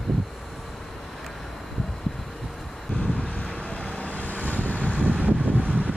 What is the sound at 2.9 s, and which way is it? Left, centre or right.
Wind, centre.